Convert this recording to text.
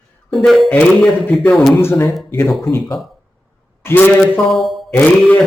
근데 A에서 B 빼면 음수네. 이게 더 크니까. B에서 A에서